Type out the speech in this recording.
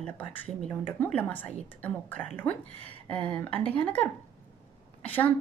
አለባችሁ የሚለውን ደግሞ ለማሳየት እሞክራለሁኝ። አንደኛ ነገር ሻንጣ።